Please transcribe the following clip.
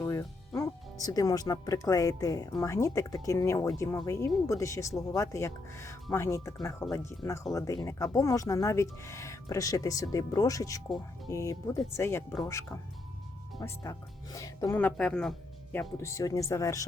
Ну, сюди можна приклеїти магнітик, такий неодімовий, і він буде ще слугувати як магнітик на холодильник. Або можна навіть пришити сюди брошечку, і буде це як брошка. Ось так. Тому, напевно, я буду сьогодні завершувати.